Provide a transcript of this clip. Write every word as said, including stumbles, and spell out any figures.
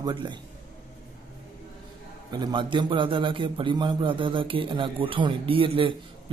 બદલાય. એટલે માધ્યમ પર આધાર રાખે, પરિમાણ પર આધાર રાખે અને આ ગોઠવણી ડી એટલે.